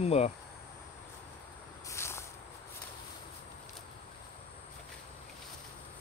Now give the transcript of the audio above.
Mưa.